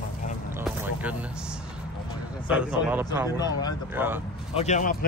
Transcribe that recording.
Oh my goodness. That is a lot of power. You know, right, the problem. Yeah. Okay, I'm gonna play.